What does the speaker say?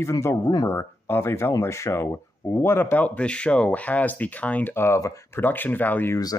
Even the rumor of a Velma show. What about this show has the kind of production values?